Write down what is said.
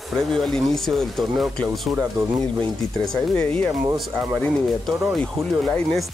Previo al inicio del torneo Clausura 2023. Ahí veíamos a Marini Villatoro y Julio Lainez.